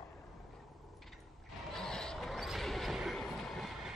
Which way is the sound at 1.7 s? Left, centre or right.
Centre.